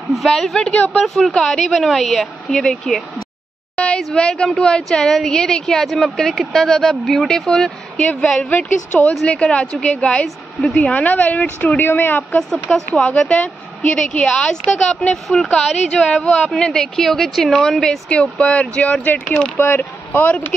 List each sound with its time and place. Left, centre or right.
0.1 s a woman's voice: centre
8.0 s a woman's voice: left; by 10.9 s centre
10.9 s a woman's voice: left
13.0 s a woman's voice: centre
14.2 s a woman's voice: centre
15.9 s a woman's voice: centre
18.5 s a woman's voice: left